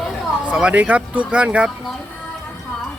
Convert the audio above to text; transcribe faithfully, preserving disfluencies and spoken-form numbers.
สวัสดีครับทุกท่านครับ ร้อยห้านะคะ